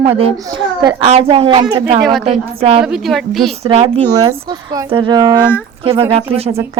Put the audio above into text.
मध्ये. तर आज आहे आमच्या गावाकडचा दुसरा दिवस. तर हे बघा प्रिशाचं.